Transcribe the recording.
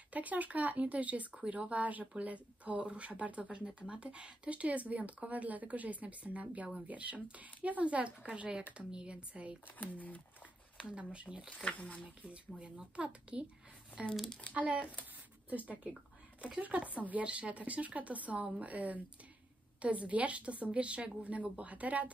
Ta książka nie dość, że jest queerowa, że porusza bardzo ważne tematy, to jeszcze jest wyjątkowa, dlatego że jest napisana białym wierszem. Ja Wam zaraz pokażę, jak to mniej więcej wygląda. Może nie tutaj, bo mam jakieś moje notatki, ale coś takiego. Ta książka to są wiersze, ta książka to jest wiersz, to są wiersze głównego bohatera.